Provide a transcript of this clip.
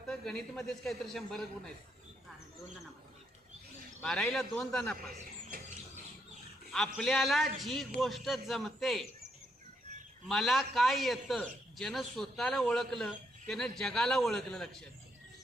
तर गणितमध्येच काहीतरी 100 गुण आहेत. 12वीला दोनदा नापास. आपल्याला जी गोष्ट जमते, मला काय येतं, ज्यानं स्वतःला ओळखलं त्यानं जगाला ओळखलं, लक्षात घ्या.